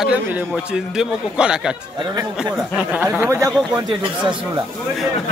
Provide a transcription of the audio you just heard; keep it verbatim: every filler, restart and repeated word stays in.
Ate emirimu ki ndi mu kukola kati. Ate oli mu kukola. Ate bw'ojjako content otusasula.